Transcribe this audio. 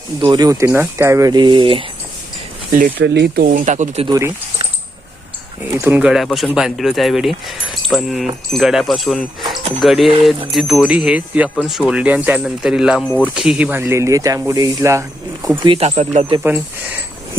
दोरी होती ना, त्यावेळी लिटरली तोडून टाकत होती दोरी. इथून गड्यापासून बांधली होती त्यावेळी, पण गड्यापासून गडे जी दोरी आहे ती आपण सोडली आणि त्यानंतर हिला मोरखी ही बांधलेली आहे. त्यामुळे हिला खूपही ताकद लावते, पण.